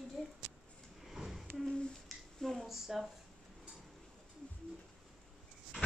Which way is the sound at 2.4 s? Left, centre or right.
Centre.